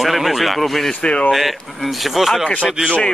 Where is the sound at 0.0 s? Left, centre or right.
Centre.